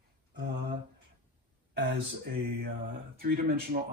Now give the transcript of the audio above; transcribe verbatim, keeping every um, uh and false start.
uh, as a uh, three-dimensional.